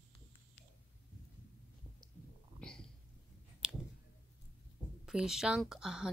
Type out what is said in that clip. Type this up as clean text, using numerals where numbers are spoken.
Pre-shrunk.